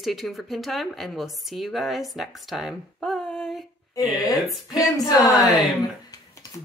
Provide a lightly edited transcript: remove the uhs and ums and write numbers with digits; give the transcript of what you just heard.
Stay tuned for pin time, and we'll see you guys next time. Bye! It's pin time!